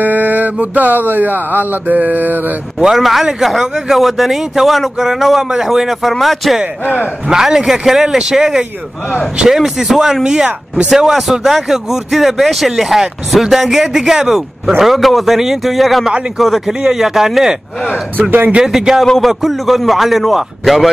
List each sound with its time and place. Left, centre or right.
0.0 s a sound: right
2.8 s a man's voice: centre
6.8 s speech: left
7.2 s a man's voice: centre
18.3 s speech: right
18.6 s a man's voice: centre